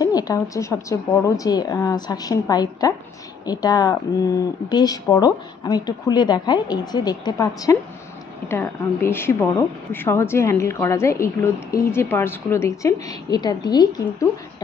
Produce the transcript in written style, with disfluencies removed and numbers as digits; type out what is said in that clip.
এটা হচ্ছে সবচেয়ে বড় যে সাকশন পাইপটা, এটা বেশ বড়। আমি একটু খুলে দেখাই, এই যে দেখতে পাচ্ছেন এটা বেশি বড়, খুব সহজে হ্যান্ডেল করা যায়। এইগুলো, এই যে পার্টসগুলো দেখছেন, এটা দিয়েই কিন্তু।